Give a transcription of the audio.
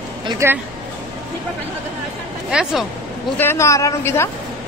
¿El qué? Sí, porque nosotros no. Eso. ¿Ustedes no agarraron quizá?